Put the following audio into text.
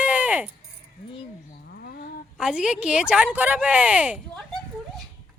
আজকে কে চান করাবে?